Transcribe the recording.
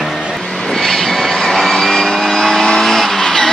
(no speech)